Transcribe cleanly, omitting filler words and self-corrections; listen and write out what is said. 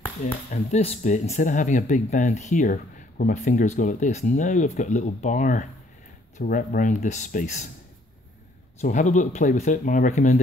Yeah, and this bit, instead of having a big band here where my fingers go like this, now I've got a little bar to wrap around this space. So have a little play with it. My recommendation.